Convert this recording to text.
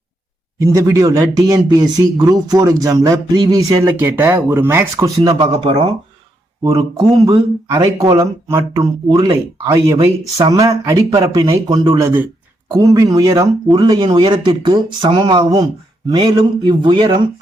இந்த வீடியோவில் TNPSC group 4 எக்ஸாமில் ப்ரீவியஸ் இயரில் கேட்ட ஒரு மேக்ஸ் கொஸ்டின் தான் பார்க்க போகிறோம். ஒரு கூம்பு, அரைக்கோளம் மற்றும் உருளை ஆகியவை சம அடிப்பரப்பினை கொண்டுள்ளது. கூம்பின் உயரம் உருளையின் உயரத்திற்கு சமமாகவும் மேலும் இவ்வுயரம்